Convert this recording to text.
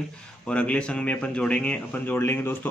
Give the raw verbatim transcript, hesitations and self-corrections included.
और अगले संघ में अपन जोड़ेंगे, अपन जोड़ लेंगे दोस्तों।